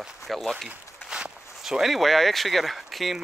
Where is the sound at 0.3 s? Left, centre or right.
Centre.